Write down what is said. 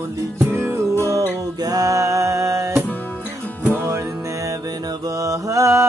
Only you, oh God, more than heaven above.